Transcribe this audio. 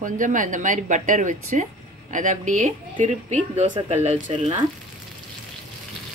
கொஞ்சமாக இந்த மாதிரி பட்டர் வச்சு அதை அப்படியே திருப்பி தோசைக்கல்ல வச்சிடலாம்.